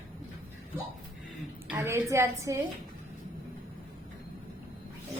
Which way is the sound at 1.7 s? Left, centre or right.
Centre.